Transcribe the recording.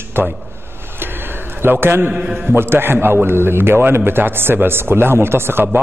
طيب لو كان ملتحم أو الجوانب بتاعه ال sepals كلها ملتصقة ببعض.